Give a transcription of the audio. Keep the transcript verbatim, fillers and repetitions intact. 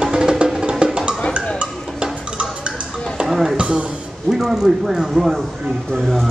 All right, so we normally play on Royal Street, but uh,